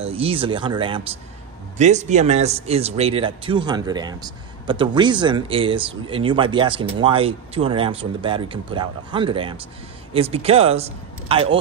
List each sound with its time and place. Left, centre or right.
0.0 s speech: centre